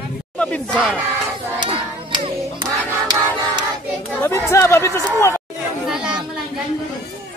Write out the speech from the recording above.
Babinsa. Babinsa, Babinsa semua.